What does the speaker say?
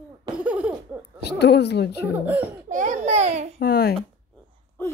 Что случилось? Мама. Ай.